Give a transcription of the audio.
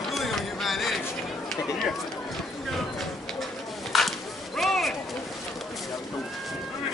Really gonna get mad at you. Yeah. Run!